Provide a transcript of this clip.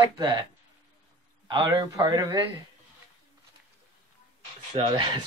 Like the outer part of it. So that's